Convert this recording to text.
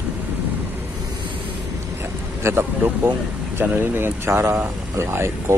Ya, tetap dukung channel ini dengan cara like,